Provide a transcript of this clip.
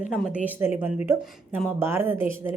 ನಮ್ಮ ದೇಶದಲ್ಲಿ ಬಂದುಬಿಟ್ಟು, ನಮ್ಮ ಭಾರತ ದೇಶದಲ್ಲಿ.